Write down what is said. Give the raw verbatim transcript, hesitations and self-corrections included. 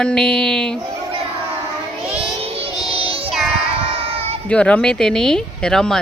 Morning. જો રમે તેની રમત.